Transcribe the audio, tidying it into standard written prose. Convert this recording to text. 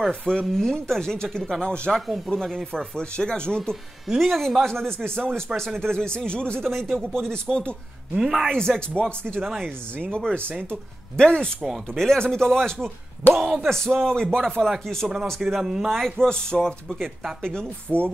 For Fun, muita gente aqui do canal já comprou na Game for Fun, chega junto, link aqui embaixo na descrição, eles parcelam em 3 vezes sem juros e também tem o cupom de desconto mais Xbox que te dá mais 5% de desconto, beleza, mitológico? Bom, pessoal, e bora falar aqui sobre a nossa querida Microsoft, porque tá pegando fogo.